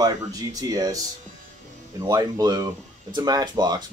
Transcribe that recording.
Viper GTS in white and blue. It's a Matchbox.